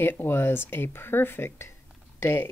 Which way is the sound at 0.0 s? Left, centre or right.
Left.